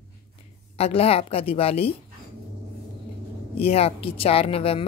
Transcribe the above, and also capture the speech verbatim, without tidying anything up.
अगला है आपका दिवाली, यह है आपकी चार नवंबर।